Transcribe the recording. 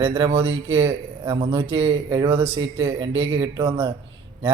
നരേന്ദ്രമോദിക്ക് 370 സീറ്റ് NDAക്ക് കിട്ടുമെന്ന് ഞാൻ.